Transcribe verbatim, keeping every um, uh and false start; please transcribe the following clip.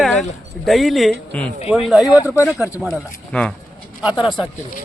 Daily ಒಂದು ಐವತ್ತು ರೂಪಾಯಿನೂ ಖರ್ಚು ಮಾಡಲ್ಲ. ಹಾಂ. ಆ ಥರ ಸಾಕ್ತೀನಿ.